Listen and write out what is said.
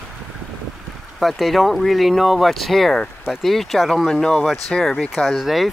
But they don't really know what's here. But these gentlemen know what's here because they